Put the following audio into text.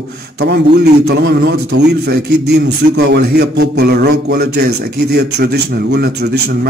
طبعا بيقول لي طالما من وقت طويل فأكيد دي موسيقى ولا هي بوب ولا روك ولا جاز، أكيد هي traditional. قلنا traditional.